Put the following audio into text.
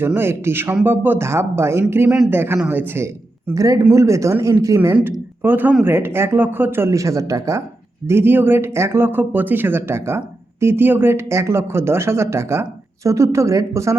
জন্য একটি সম্ভাব্য ধাপ বা ইনক্রিমেন্ট দেখানো হয়েছে। গ্রেড মূল বেতন ইনক্রিমেন্ট: প্রথম গ্রেড 1,40,000 টাকা, দ্বিতীয় গ্রেড 1,25,000 টাকা, তৃতীয় গ্রেড 1,10,000 টাকা, চতুর্থ গ্রেড।